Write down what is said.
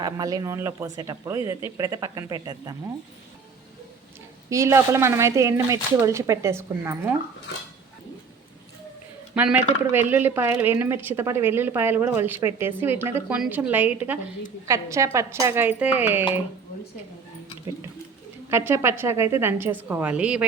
మళ్ళీ నూనెలో పోసేటప్పుడు. ఇదైతే ఇప్పుడైతే పక్కన పెట్టేద్దాము. ఈ లోపల మనమైతే ఎండుమిర్చి ఒలిచి పెట్టేసుకుందాము. మనమైతే ఇప్పుడు వెల్లుల్లిపాయలు, ఎండుమిర్చితో పాటు వెల్లుల్లిపాయలు కూడా ఒలిచి పెట్టేసి వీటిని అయితే కొంచెం లైట్గా కచ్చా పచ్చాగా అయితే పెట్టు, కచ్చా పచ్చాగా అయితే దంచేసుకోవాలి.